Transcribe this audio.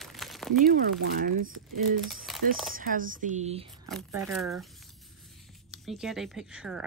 Newer ones is this has a better, you get a picture.